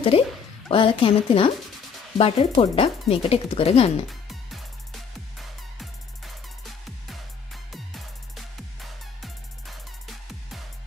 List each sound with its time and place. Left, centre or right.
0.1 s speech: left
4.1 s music: centre